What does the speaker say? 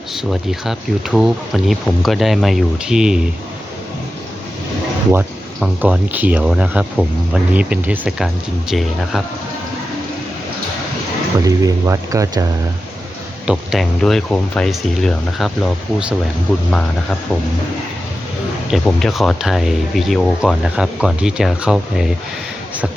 สวัสดีครับ YouTube วันนี้ผมก็ได้มาอยู่ที่ วัดมังกรเขียวนะครับผมวันนี้เป็นเทศกาลกินเจนะครับ บริเวณวัดก็จะ ตกแต่งด้วยโคมไฟสีเหลืองนะครับ รอผู้แสวงบุญมานะครับผม เดี๋ยวผมจะขอถ่ายวิดีโอก่อนนะครับ ก่อนที่จะเข้าไป สัก